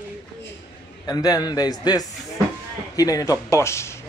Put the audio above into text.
And then there is this, hii inaitwa Bosch.